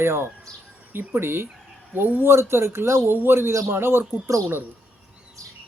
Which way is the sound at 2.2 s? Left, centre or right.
Right.